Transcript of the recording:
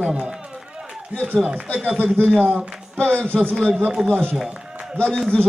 Jeszcze raz, EKT Gdynia, pełen szacunek dla Podlasia, dla Międzyrzecza.